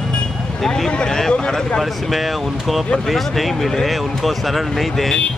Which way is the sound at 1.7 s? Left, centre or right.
Centre.